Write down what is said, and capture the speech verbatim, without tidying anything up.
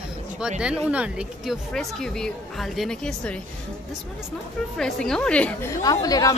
But then उनीहरूले त्यो fresh kiwi हाल्दैन कि यस्तो अरे। This one is not refreshing हौ अरे। आफूले।